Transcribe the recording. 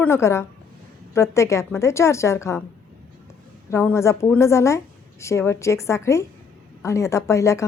पूर्ण करा. प्रत्येक गॅपमध्ये चार चार खांब. राऊंड माझा पूर्ण झाला आहे. शेवटची एक साखळी आणि आता पहिल्या खांब.